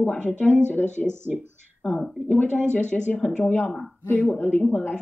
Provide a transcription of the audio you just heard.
不管是占星学的学习，因为占星学学习很重要嘛，对于我的灵魂来说。